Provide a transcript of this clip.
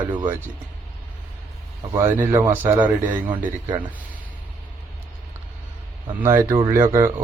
ആലു ബാജി. അപ്പോൾ അതിനുള്ള മസാല റെഡി ആയിക്കൊണ്ടിരിക്കുകയാണ്. നന്നായിട്ട് ഉള്ളിയൊക്കെ